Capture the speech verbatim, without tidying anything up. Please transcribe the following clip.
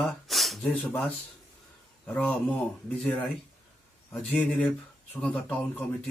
जय सुभाष र म विजय राई, जिएनएलएफ सोनादा टाउन कमिटी।